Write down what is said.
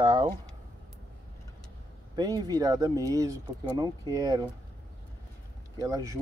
Bem virada mesmo, porque eu não quero que ela